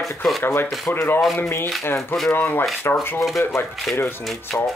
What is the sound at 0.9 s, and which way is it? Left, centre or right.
Speech, left.